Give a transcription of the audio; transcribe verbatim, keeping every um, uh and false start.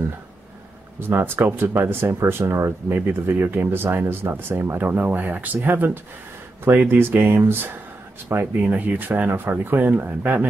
Was not sculpted by the same person, or maybe the video game design is not the same. I don't know. I actually haven't played these games, despite being a huge fan of Harley Quinn and Batman.